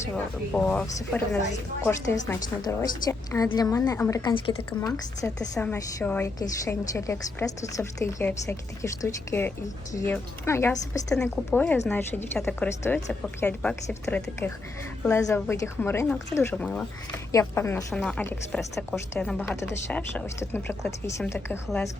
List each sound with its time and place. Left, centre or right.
0.1 s a woman's voice: centre
1.4 s a woman's voice: left
1.8 s a woman's voice: centre